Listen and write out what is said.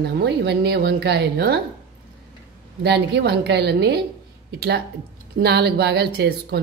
ఇవన్నీ వంకాయలు. దానికి వంకాయలన్నీ ఇట్లా 4 భాగాలు చేసుకొని.